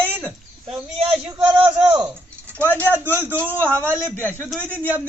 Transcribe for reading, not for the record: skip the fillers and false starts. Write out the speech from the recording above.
તમે આ શું કરો છો? કોઈને આ ડોલ ધોવું, હવાલે ભેંસો ધોઈ હતી ને એમને.